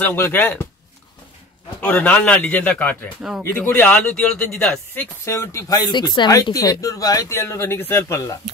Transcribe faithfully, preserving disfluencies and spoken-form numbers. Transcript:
உங்களுக்கு ஒரு நாலு நாலு டிசைன் தான் காட்டுறேன். இது கூட அறுநூத்தி எழுபத்தஞ்சு தான். Six seventy five rupees. ஆயிரத்தி எட்நூறு ரூபாய், ஆயிரத்தி எழுநூறு ரூபாய் நீங்க சேல் பண்ணலாம்.